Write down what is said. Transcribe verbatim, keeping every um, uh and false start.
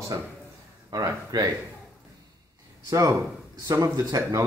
Awesome. All right, great. So some of the technology.